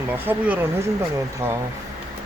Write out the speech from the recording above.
막 하부 열원 해준다면 다.